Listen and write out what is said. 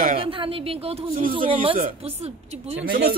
跟他那边沟通清楚，我们不是就不用。什么？